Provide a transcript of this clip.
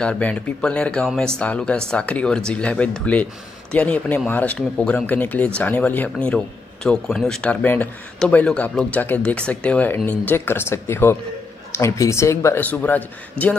Star band पीपलनेर गांव में तालुका साखरी और जिला है धुले, यानी अपने महाराष्ट्र में प्रोग्राम करने के लिए जाने वाली है अपनी जो कोहिनूर स्टार बैंड। तो भाई लोग आप लोग जाके देख सकते हो एंड एंजॉय कर सकते हो। एंड फिर से एक बार शुभराज जी।